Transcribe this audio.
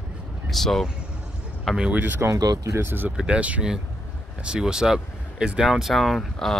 So, I mean, we're just gonna go through this as a pedestrian and see what's up. It's downtown.